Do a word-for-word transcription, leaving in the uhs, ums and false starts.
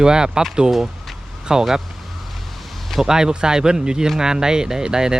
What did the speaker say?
ว่าปรับตัวเข้ากับ พวกอ้ายพวกทรายเพิ่นอยู่ที่ทำงานได้ได้ได้ได้.